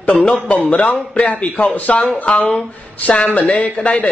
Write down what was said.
ទំនុកបំរុងព្រះភិក្ខុសង្ឃអង្គសាមណេរក្តី។